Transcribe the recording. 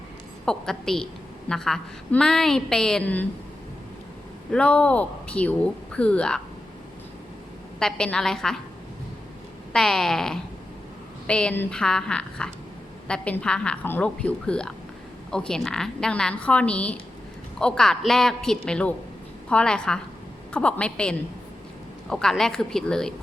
ปกตินะคะ ไม่เป็น โรคผิวเผือก แต่เป็นอะไรคะ แต่ เป็นพาหะค่ะ แต่เป็นพาหะของโรคผิวเผือก โอเคนะ ดังนั้นข้อนี้ โอกาสแรกผิดไหมลูก เพราะอะไรคะ เขาบอกไม่เป็น โอกาสแรกคือผิดเลย